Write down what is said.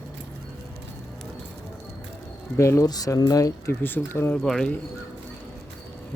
বেলুর চেন্নাই টিপু সুলতানের বাড়ি।